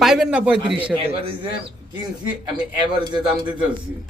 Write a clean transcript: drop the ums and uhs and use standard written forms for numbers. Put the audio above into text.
পাইবেন না 3500। এভারেজে কিনছি আমি, এভারেজে দাম দিতেছি।